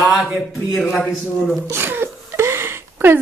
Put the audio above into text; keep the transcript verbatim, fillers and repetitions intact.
Ah, che pirla che sono! Questo.